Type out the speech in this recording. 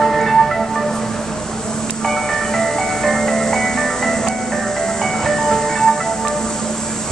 (no speech)